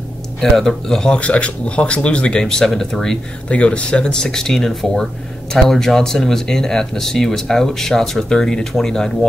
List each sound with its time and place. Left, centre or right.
0.4 s speech: centre
1.2 s speech: left
2.4 s speech: centre
3.4 s speech: left